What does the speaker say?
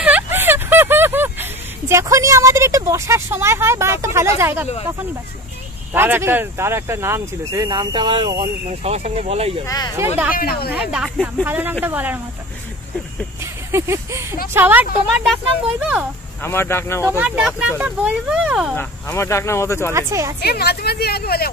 যখনই আমাদের একটু বসার সময় হয় বা একটা ভালো জায়গা, তখনই বাসি। তার একটা নাম ছিল, সেই নামটা আমার মানে সবার সামনে বলাই যাবে। সে ডাক নাম, হ্যাঁ ডাক নাম, ভালো নামটা বলার মতো। সবার তোমার ডাক নাম বলবো? আমার ডাক নাম, তোমার ডাক নামটা বলবো? না, আমার ডাক নাম অত চলে আছে আছে। মাঝে মাঝে আগে বলে।